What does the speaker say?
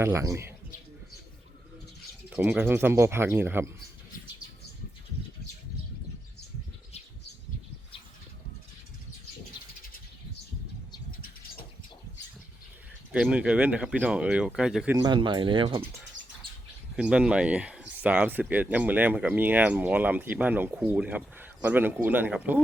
ด้านหลังนี่ ถมกับซ้ำๆบ่อพักนี่แหละครับ ไกลมือไกลเว้นนะครับ พี่น้องเอ๋ยใกล้จะขึ้นบ้านใหม่แล้วครับ ขึ้นบ้านใหม่31ยามมื้อแรกมันก็มีงานหมอลำที่บ้านหนองคูนะครับวัดบ้านหนองคูนั่นครับ